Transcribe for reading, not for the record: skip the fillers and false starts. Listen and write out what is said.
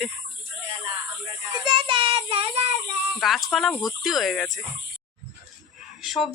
গাছপালা ভর্তি হয়ে গেছে। সবজি।